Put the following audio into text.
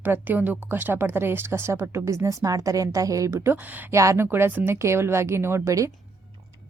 ಪ್ರತಿಯೊಂದಕ್ಕೂ ಕಷ್ಟಪಡ್ತಾರೆ, ಎಷ್ಟು ಕಷ್ಟಪಟ್ಟು ಬಿಸ್ನೆಸ್ ಮಾಡ್ತಾರೆ ಅಂತ ಹೇಳಿಬಿಟ್ಟು ಯಾರನ್ನೂ ಕೂಡ ಸುಮ್ಮನೆ ಕೇವಲವಾಗಿ ನೋಡಬೇಡಿ.